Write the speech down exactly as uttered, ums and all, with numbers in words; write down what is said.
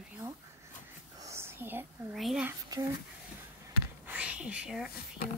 You'll see it right after. If you're if you.